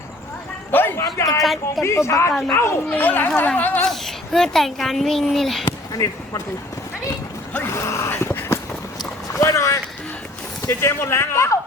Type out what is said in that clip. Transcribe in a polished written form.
เฮ้ย ความใหญ่ แต่การเก็บอุปกรณ์มันก็ไม่เยอะเท่าไหร่เพื่อแต่งการวิ่งนี่แหละ อันนี้มันถูก ช่วยหน่อย เจเจหมดแรงเหรอ